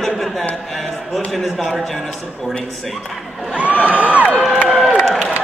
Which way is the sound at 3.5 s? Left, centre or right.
Right.